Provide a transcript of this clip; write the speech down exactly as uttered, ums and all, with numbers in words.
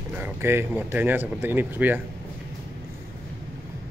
Nah, oke, modelnya seperti ini bosku ya.